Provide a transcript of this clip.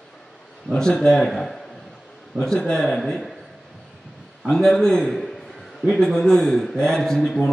மனுஷன் தயாராகிட்டான். மனுஷன் தயாராகிட்டு அங்கேருந்து வீட்டுக்கு வந்து தயார் செஞ்சு போகணும்.